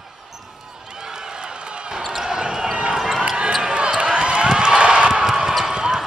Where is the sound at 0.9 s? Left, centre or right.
Right.